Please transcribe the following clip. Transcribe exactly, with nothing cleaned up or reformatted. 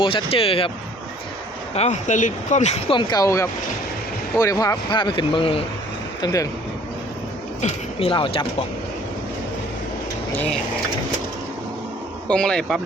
ชัดเจอครับ เอาระลึกความความเก่าครับ โอ้เดี๋ยวพาพาไปขึ้นเมือง ทั้งเทิง มีเหล้าจับปอก นี่ พวงมาลัยปรับ